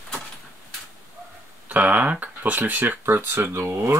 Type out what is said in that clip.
Так, после всех процедур.